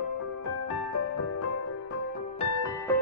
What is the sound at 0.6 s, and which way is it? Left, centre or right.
Music, left.